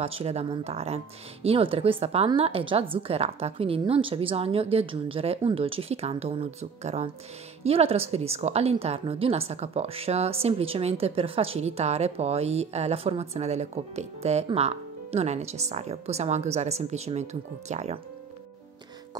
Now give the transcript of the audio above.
Facile da montare. Inoltre questa panna è già zuccherata, quindi non c'è bisogno di aggiungere un dolcificante o uno zucchero. Io la trasferisco all'interno di una sac à poche semplicemente per facilitare poi la formazione delle coppette, ma non è necessario, possiamo anche usare semplicemente un cucchiaio.